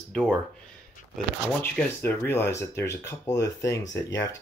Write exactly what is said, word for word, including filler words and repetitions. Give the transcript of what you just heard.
Door. But I want you guys to realize that there's a couple other things that you have to